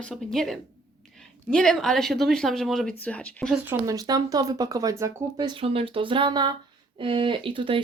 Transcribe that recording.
Osoby, nie wiem. Nie wiem, ale się domyślam, że może być słychać. Muszę sprzątnąć tamto, wypakować zakupy, sprzątnąć to z rana i tutaj.